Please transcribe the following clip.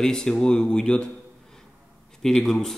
Скорее всего, уйдет в перегруз.